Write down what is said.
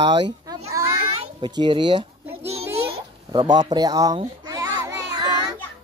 ឲ្យប្រជារាស្ត្ររបស់ព្រះអង្គ។